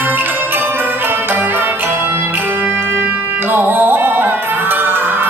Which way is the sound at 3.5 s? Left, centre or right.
Right.